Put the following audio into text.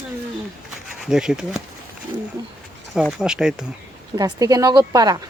দেখি তো। হ্যাঁ, পাঁচটাই তো। গাছ থেকে নগদ পাড়া।